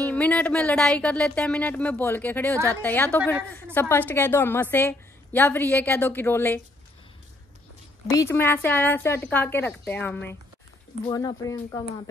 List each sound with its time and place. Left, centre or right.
0.0 s a woman's voice: centre
8.1 s a woman's voice: centre